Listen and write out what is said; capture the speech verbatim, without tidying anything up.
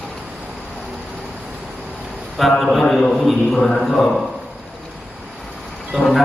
ปรากฏว่าโยมผู้หญิงคนนั้นก็ ต้องนั่ง